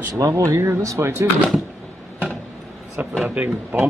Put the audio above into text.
Level here this way too. Except for that big bump.